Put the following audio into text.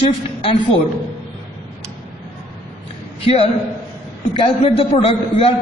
Shift and 4. Here, to calculate the product, we are